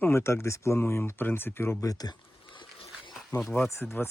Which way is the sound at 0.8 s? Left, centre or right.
Left.